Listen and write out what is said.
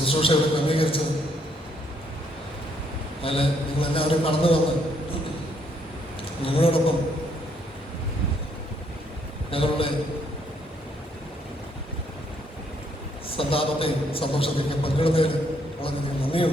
ശുശ്രൂഷ ഇവിടെ ക്രമീകരിച്ചത്. അതിൽ നിങ്ങളെല്ലാവരും കടന്നു വന്ന് ഞങ്ങളോടൊപ്പം ഞങ്ങളുടെ സന്താപത്തെയും സന്തോഷത്തെയും പങ്കിടുന്നതിൽ വളരെയധികം നന്ദിയുണ്ട്.